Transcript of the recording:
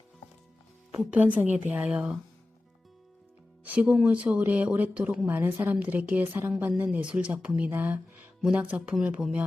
보편성에 대하여. 시공을 초월해 오랫도록 많은 사람들에게 사랑받는 예술작품이나 문학작품을 보면.